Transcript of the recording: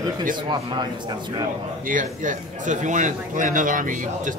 You can swap them out, you just gotta scrap them. Yeah. So if you wanted to play another army, you just